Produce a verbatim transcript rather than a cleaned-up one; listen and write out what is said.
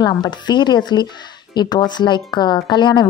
But seriously, it was like Kalyana.